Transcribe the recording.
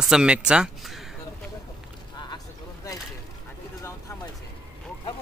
सम्यकचा. असं करून जायचं आणि तिथं जाऊन थांबायचं.